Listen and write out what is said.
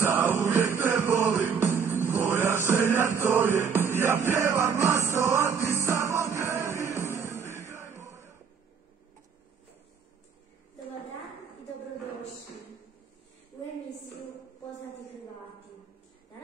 Zauvijek te volim, moja želja to je, ja pjevam glasno, a ti samo kreni. Dobar dan i dobrodošli u emisiju Poznati Hrvati.